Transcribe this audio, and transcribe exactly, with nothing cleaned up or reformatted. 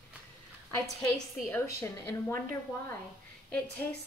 I taste the ocean and wonder why it tastes.